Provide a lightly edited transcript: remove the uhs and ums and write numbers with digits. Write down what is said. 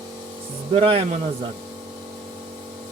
Збираємо назад.